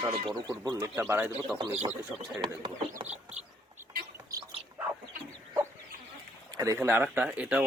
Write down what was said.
আরো বড় করবো, নেটটা বাড়াই দেবো, তখন এগুলোকে সব ছেড়ে রাখবো। আর এখানে আরেকটা, এটাও।